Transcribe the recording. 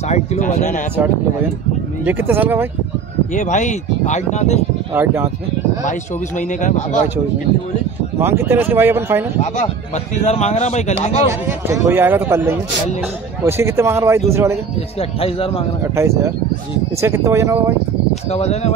60 kilo वजन है। 60 kilo वजन। ये कितने साल का भाई? ये भाई 8 दांत है। 8 दांत में। 22-24 महीने का है। 22-24 महीने। मांग कितने इसके भाई अपन फाइनल? 32,000 मांग रहा भाई, कर लेंगे। अच्छा, कोई आएगा तो कर लेंगे। कर लेंगे। और इसके कितने मांग रहा भाई दूसरे वाले के? इसके 28,000 मांग रहा। 28,000 जी। इसका कितना वजन होगा भाई? इसका वजन है।